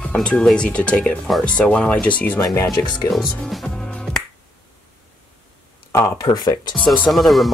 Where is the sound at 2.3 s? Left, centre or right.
Left.